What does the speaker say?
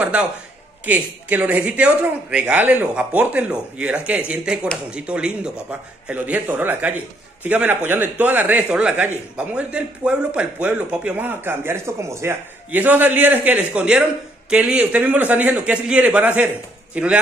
Guardado. Que lo necesite otro, regálelo, apórtenlo. Y verás que siente ese corazoncito lindo, papá. Se los dije, Toro la Calle. Síganme apoyando en todas las redes, Toro la Calle. Vamos a ir del pueblo para el pueblo, papi. Vamos a cambiar esto como sea. Y esos líderes que le escondieron, que ustedes mismos lo están diciendo, ¿qué líderes van a hacer? Si no le